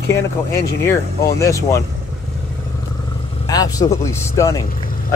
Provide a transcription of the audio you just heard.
Mechanical engineer on this one. Absolutely stunning.